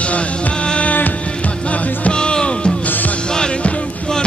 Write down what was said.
Of his bone, but in truth, but.